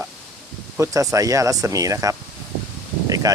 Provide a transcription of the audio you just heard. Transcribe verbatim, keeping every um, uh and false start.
พุทธไสยารัศมีนะครับ ในการ